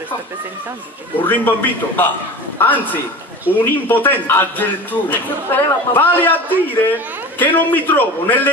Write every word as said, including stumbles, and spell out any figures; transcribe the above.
Un rimbambito. Anzi, un impotente. Addirittura. Vale a dire che non mi trovo nelle